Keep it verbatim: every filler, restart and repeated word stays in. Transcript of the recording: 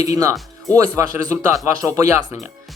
Війна. Ось ваш результат вашого пояснення.